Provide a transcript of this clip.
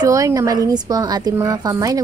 Sure na malinis po ang ating mga kamay.